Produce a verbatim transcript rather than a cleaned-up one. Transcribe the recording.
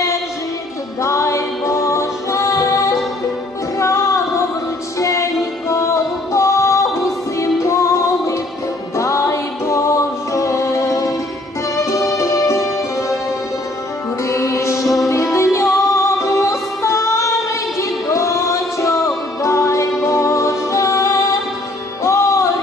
Держить, дай Боже, право в рученько Богу си молить, дай Боже. Прийшов від ньому старий дідочок, дай Боже.